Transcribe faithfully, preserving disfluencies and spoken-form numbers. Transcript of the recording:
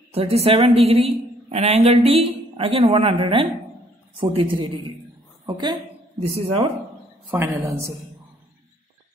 thirty-seven degree and angle D again one hundred forty-three degree. Okay, this is our final answer.